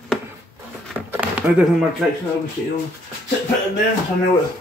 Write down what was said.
I definitely my collection, obviously, on put it there, so I know what.